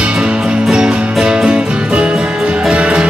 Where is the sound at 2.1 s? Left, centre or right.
Centre.